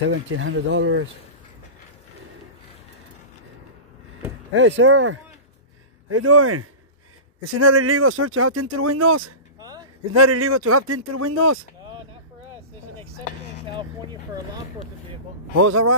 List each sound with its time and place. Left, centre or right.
0.1 s speech: right
4.6 s speech: right
9.6 s a sound: centre
10.1 s speech: right
15.5 s speech: right